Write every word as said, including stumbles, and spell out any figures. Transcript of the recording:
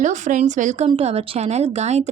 Hello friends, welcome to our channel Gayathri.